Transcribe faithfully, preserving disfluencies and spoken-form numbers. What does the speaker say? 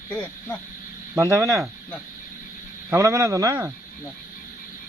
না। বাঁধতে হবে না? না। কামড়াবে না তো? না। না।